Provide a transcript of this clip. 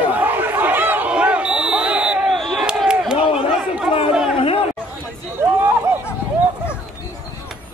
Yo, that's a flag on him.